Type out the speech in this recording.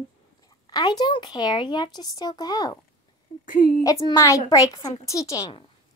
I don't care. You have to still go. Okay. It's my break from teaching.